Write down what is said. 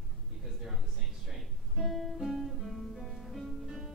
Because they're on the same string.